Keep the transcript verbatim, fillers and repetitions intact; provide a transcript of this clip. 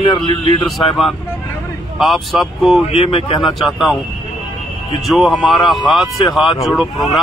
Leader साहिबान, आप सबको ये मैं कहना चाहता हूं कि जो हमारा हाथ से हाथ जोड़ो प्रोग्राम।